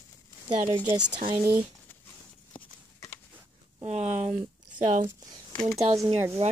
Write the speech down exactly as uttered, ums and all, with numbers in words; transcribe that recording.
that are just tiny. Um, so one thousand yard rush.